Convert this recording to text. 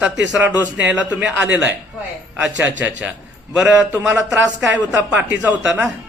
आता तिसरा डोस न्यायला तुम्ही आलेला आहे. होय. अच्छा. बरं, तुम्हाला त्रास काय होता? पाठीचा होता ना?